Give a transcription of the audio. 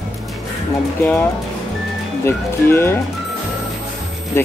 Nabga dekkíye.